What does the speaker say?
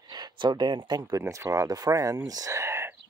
So then, thank goodness for all the friends.